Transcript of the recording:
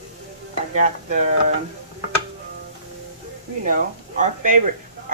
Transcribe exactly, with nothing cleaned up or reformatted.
I got the, you know, our favorite.